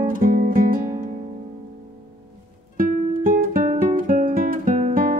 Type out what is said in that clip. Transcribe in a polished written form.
(no speech)